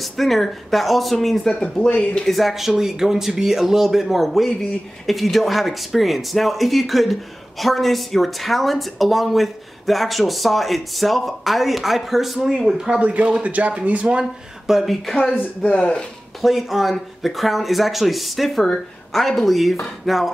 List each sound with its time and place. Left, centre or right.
0.0 s speech: centre
1.8 s speech: centre
2.2 s speech: centre
13.0 s speech: right
14.7 s speech: centre
15.4 s speech: left
16.3 s speech: centre